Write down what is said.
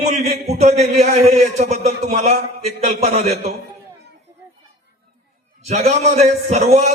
मुलगी कुठं गेली आहे याच्याबद्दल तुम्हाला एक कल्पना देतो. जगामध्ये सर्वात